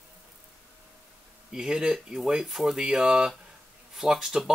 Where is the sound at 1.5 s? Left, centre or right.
Centre.